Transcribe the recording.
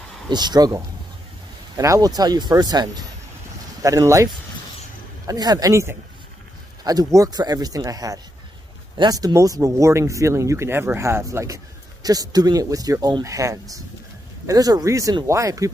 Is struggle. And I will tell you firsthand that in life, I didn't have anything. I had to work for everything I had. And that's the most rewarding feeling you can ever have, like just doing it with your own hands. And there's a reason why people